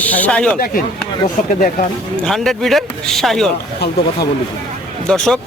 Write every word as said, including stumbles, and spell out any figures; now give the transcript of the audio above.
শাহিওয়াল। দেখেন, দর্শককে দেখান। হান্ড্রেড বিডের শাহিওয়াল। ফালতু কথা বলি। দর্শক।